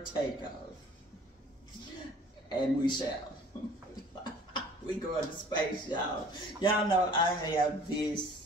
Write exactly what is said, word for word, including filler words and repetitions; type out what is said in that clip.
Take off. And we shall. We go into space, y'all. Y'all know I have this.